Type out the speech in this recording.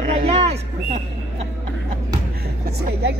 Jax.